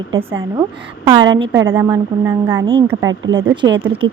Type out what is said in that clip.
పెట్టేశాను. పారాన్ని పెడదాం అనుకున్నాం కానీ ఇంకా పెట్టలేదు. చేతులకి.